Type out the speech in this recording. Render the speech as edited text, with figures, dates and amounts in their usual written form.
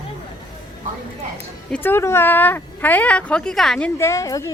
이쪽으로 와. 다혜야, 거기가 아닌데. 여기.